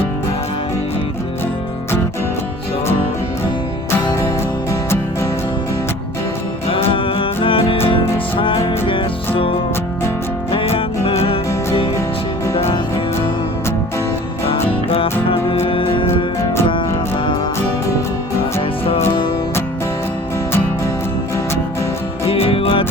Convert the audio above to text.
아이들 소리. 아, 나는 살겠소. 태양만 비친다면 땅과 하늘과 바람 아래서 이와.